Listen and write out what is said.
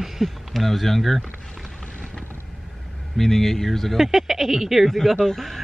When I was younger. Meaning 8 years ago. 8 years ago.